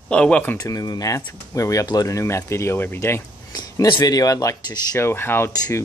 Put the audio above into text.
Hello, welcome to MooMoo Math, where we upload a new math video every day. In this video, I'd like to show how to